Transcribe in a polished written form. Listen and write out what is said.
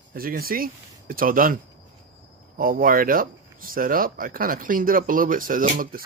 As you can see, it's all done. All wired up, set up. I kind of cleaned it up a little bit so it doesn't look